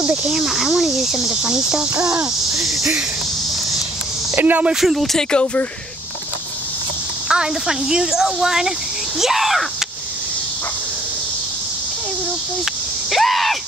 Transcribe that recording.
The camera. I want to do some of the funny stuff. And now my friend will take over. I'm the funny you one. Yeah! Okay, little fish. Ah!